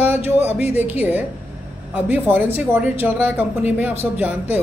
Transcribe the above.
जो अभी देखिए, अभी फॉरेंसिक ऑडिट चल रहा है कंपनी में, आप सब जानते हो।